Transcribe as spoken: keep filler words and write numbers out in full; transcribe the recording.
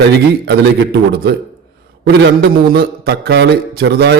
കഴുകി അതിലേക്ക് ഇട്ട് കൊടുത്ത് ഒരു രണ്ട് മൂന്ന് തക്കാളി ചെറുതായി.